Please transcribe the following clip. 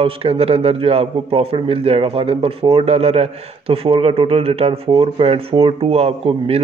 उसके अंदर अंदर जो है आपको प्रॉफिट मिल जाएगा। फॉर एग्जांपल $4 है तो 4 का टोटल रिटर्न 4.42 आपको मिल।